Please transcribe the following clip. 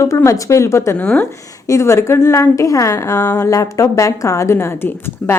లోపల మర్చిపోయి వెళ్ళిపోతాను. ఇది వరకు లాంటి ల్యాప్టాప్ బ్యాగ్ కాదు నాది.